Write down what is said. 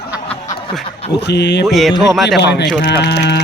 โอเค ครูเอโทรมาแต่ห้องชุดครับ